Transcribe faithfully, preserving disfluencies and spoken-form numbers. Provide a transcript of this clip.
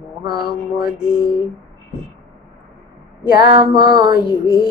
Muhammadi. Ya man.